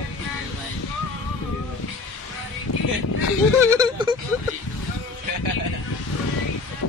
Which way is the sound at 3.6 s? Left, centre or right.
Centre.